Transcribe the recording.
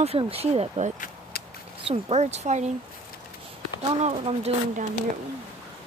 Don't know if you can see that, but some birds fighting. Don't know what I'm doing down here.